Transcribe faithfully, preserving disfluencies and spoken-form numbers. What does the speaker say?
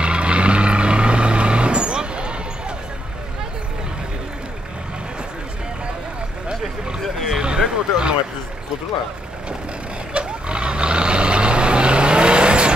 Não é preciso controlar.